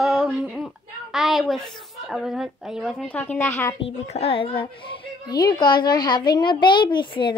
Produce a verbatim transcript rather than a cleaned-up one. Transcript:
I was I was I wasn't talking that happy because uh, you guys are having a babysitter.